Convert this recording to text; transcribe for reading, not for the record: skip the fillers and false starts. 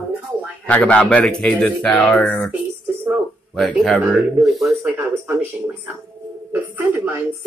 Talk about Medicaid this hour. Space to smoke. Let covered. It really was like I was punishing myself. A friend of mine.